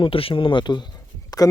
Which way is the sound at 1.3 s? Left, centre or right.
Left.